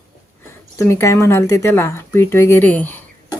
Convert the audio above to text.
तुम्ही काय म्हणाल ते त्याला, पीठ वगैरे.